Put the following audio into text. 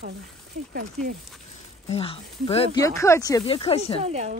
好了，太感谢了。哎呀，别客气，别客气。善良。